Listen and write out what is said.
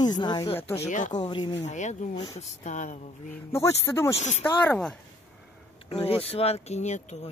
Не знаю я тоже какого времени. А я думаю, это старого времени. Ну, хочется думать, что старого. Но здесь сварки нету.